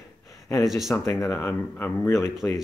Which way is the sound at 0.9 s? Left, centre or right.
Left.